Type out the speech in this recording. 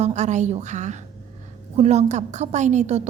องอะไรอยู่คะ คุณลองกลับเข้าไปในตัวต